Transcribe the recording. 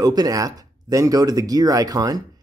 Open app, then go to the gear icon.